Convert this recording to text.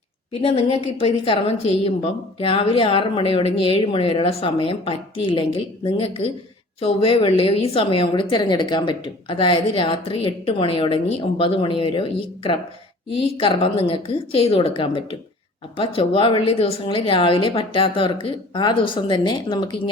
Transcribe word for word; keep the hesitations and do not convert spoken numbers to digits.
പിന്നെ നിങ്ങൾക്കിപ്പോൾ ഇത് കർമ്മം ചെയ്യുമ്പം രാവിലെ ആറ് മണി തുടങ്ങി ഏഴ് മണി വരെയുള്ള സമയം പറ്റിയില്ലെങ്കിൽ നിങ്ങൾക്ക് ചൊവ്വയോ വെള്ളിയോ ഈ സമയം കൂടി തിരഞ്ഞെടുക്കാൻ പറ്റും. അതായത് രാത്രി എട്ട് മണി തുടങ്ങി ഒമ്പത് മണി വരെയോ ഈ ക്ര ഈ കർമ്മം നിങ്ങൾക്ക് ചെയ്തു കൊടുക്കാൻ പറ്റും. അപ്പം ചൊവ്വ വെള്ളി ദിവസങ്ങളിൽ രാവിലെ പറ്റാത്തവർക്ക് ആ ദിവസം തന്നെ നമുക്കിങ്ങനെ.